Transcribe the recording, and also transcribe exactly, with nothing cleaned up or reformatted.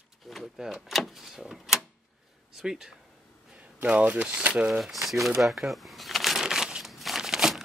Goes like that. So sweet. Now I'll just uh, seal her back up.